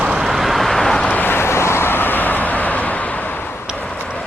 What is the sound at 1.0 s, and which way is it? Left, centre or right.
Vehicle, left.